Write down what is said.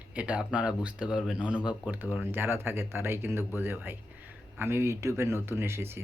এটা আপনারা বুঝতে পারবেন, অনুভব করতে পারবেন। যারা থাকে তারাই কিন্তু বোঝে ভাই। আমি ইউটিউবে নতুন এসেছি।